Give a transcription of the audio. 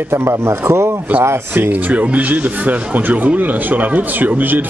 À Bamako. Parce qu'en Afrique, tu es obligé de faire, quand tu roules sur la route, tu es obligé de